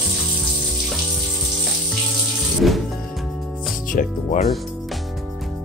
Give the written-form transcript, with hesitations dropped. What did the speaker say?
Let's check the water.